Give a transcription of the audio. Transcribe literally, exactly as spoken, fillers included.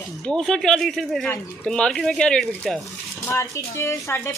दो सौ चालीस रुपये से? हाँ जी। तो मार्केट में क्या रेट बिकता है? मार्केट साढ़े।